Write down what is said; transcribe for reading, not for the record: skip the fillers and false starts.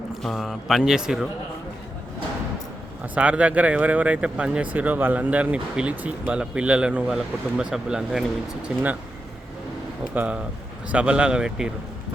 పనిచేసిర్రు. ఆ సార్ దగ్గర ఎవరెవరైతే పనిచేసిర్రో వాళ్ళందరినీ పిలిచి, వాళ్ళ పిల్లలను, వాళ్ళ కుటుంబ సభ్యులందరినీ పిలిచి చిన్న ఒక సభలాగా పెట్టిర్రు.